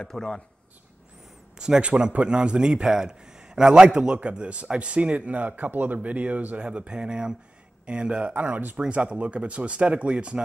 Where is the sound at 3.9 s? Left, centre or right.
Right.